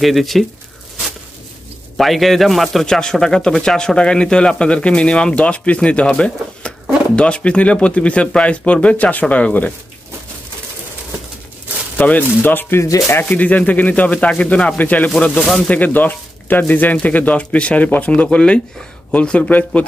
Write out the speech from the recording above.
দিচ্ছি। পাইকারি দাম মাত্র 400 টাকা। তবে 400 টাকায় নিতে হলে আপনাদেরকে মিনিমাম 10 পিস নিতে হবে। 10 পিস নিলে প্রতি পিসের প্রাইস পড়বে 400 টাকা করে। তবে 10 পিস যে একই ডিজাইন থেকে নিতে হবে তা কিন্তু না, আপনি চাইলে পুরো দোকান থেকে 10টা ডিজাইন থেকে 10 পিস শাড়ি পছন্দ করলেই হোলসেল প্রাইস প্রতি।